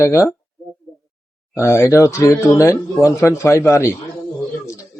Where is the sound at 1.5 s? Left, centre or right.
Left.